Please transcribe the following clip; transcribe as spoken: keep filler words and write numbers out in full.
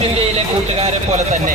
ഇന്ത്യയിലെ കൂട്ടുകാരെ പോലെ തന്നെ.